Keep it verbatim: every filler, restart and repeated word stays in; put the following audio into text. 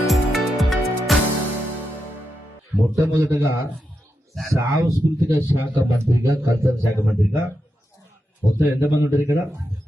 మొట్టమొదటగా సాంస్కృతిక శాఖ మంత్రిగా, కల్చర్ శాఖ మంత్రిగా మొత్తం ఎంతమంది ఉంటారు ఇక్కడ?